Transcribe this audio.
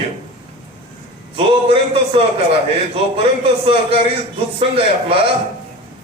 जोपर्यंत सहकार आहे, जोपर्यंत सहकारी दूध संघ आहे आपला.